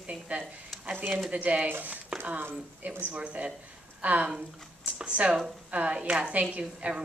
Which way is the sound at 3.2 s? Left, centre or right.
Right.